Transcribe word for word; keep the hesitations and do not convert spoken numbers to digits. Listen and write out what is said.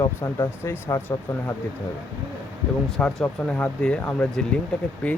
অপশানটা আসছে, এই সার্চ অপশানে হাত দিতে হবে এবং সার্চ অপশানে হাত দিয়ে আমরা যে লিঙ্কটাকে পেস্ট।